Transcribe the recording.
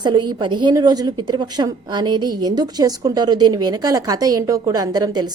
అసలు ఈ 15 రోజులు పితృపక్షం అనేది ఎందుకు చేసుకుంటారో, దీని వెనకాల కథ ఏంటో కూడా అందరం తెలుసు.